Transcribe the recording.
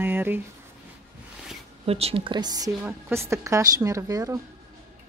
Neri. Очень красиво. Questo è cashmere, vero?